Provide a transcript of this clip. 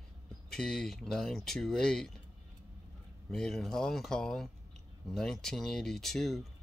The P928, made in Hong Kong, 1982.